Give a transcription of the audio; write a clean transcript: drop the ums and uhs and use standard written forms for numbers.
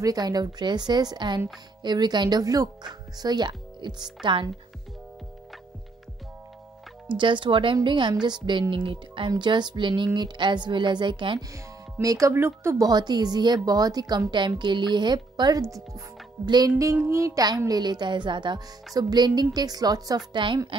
Every kind of dresses and every kind of look. So yeah, it's done. Just what I'm doing, I'm just blending it. I'm just blending it as well as I can. Makeup look तो बहुत ही easy है, बहुत ही कम time के लिए है, पर blending ही time ले लेता है ज़्यादा। So blending takes lots of time.